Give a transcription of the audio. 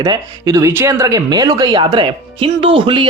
ಇದು ವಿಜಯೇಂದ್ರಗೆ ಮೇಲುಗೈ ಆದ್ರೆ ಹಿಂದೂ ಹುಲಿ.